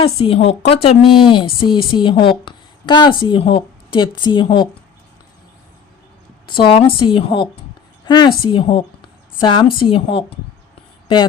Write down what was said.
546 ก็จะมี 446 946 746 246 546 346 8